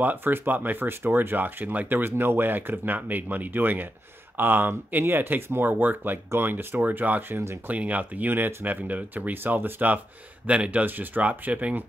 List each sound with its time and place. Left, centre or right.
0.0 s speech: right
6.8 s speech: right
8.6 s speech: right